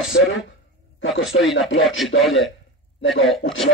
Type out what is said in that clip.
Kako stoji na ploči dolje, nego u